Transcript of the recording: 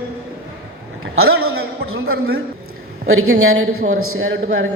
അതാണോ ഞങ്ങൾക്ക് പ്രൊട്ടക്ഷൻ തരുന്നത്? ഒരിക്കൽ ഞാനൊരു ഫോറസ്റ്റുകാരോട് പറഞ്ഞു.